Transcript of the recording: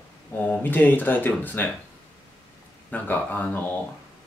見ていただいてるんですね。なんか。